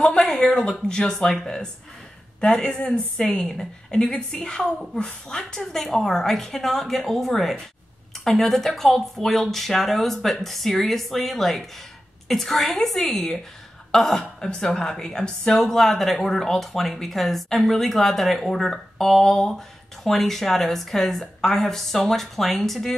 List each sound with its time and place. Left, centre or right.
0.0 s a woman's voice: centre
3.4 s a woman's voice: centre
15.6 s speech: centre